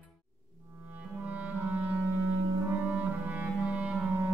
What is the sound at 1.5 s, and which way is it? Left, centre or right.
Clarinet, right.